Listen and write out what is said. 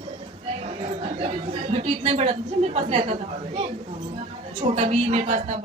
बिट्टू इतना ही बड़ा था जब मेरे पास रहता था। छोटा भी मेरे पास था।